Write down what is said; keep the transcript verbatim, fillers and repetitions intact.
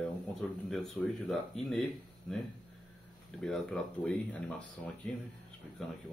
É um controle do Nintendo Switch da I N E, né? Liberado pela Toei, animação aqui, né? Explicando aqui.